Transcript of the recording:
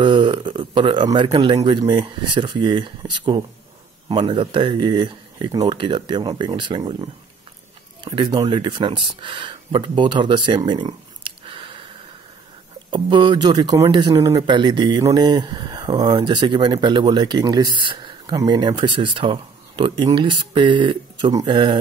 पर American language में सिर्फ ये इसको माना जाता है, ये इग्नोर की जाती है वहां पे इंग्लिश लैंग्वेज में। It is the only difference, but both are the same meaning. अब जो रिकमेंडेशन इन्होंने पहले दी, इन्होंने जैसे कि मैंने पहले बोला कि इंग्लिश का मेन एम्फेसिस था, तो इंग्लिश पे जो